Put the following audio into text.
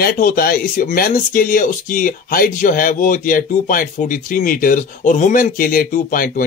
Net होता है, इस मेंस के लिए उसकी हाइट जो है वो होती है 2.43 मीटर्स और वुमेन के लिए 2.